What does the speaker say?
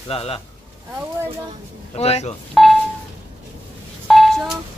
Là, là. Ah ouais, là. Ouais. Attention. Tiens.